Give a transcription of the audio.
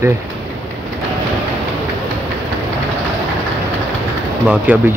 बाकी अभी।